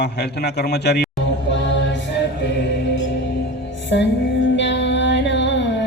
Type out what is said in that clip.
હેલ્થના કર્મચારી. સંજ્ઞાના.